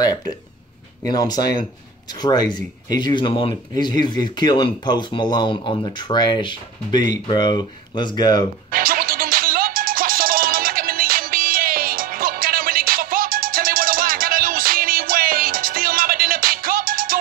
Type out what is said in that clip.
Rapped it. You know what I'm saying? It's crazy. He's using them on the, he's killing Post Malone on the trash beat, bro. Let's go. Dribble through the middle up, cross over on him like I'm in the NBA. Look, I don't really give a fuck. Tell me what do I gotta lose anyway? Steal my but then I pick up.